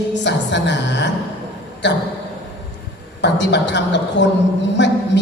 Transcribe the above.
ศาสนา กับ ปฏิบัติธรรมกับคนไม่